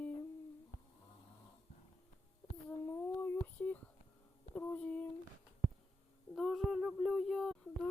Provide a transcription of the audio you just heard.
Зимою всіх, друзі. Дуже люблю я.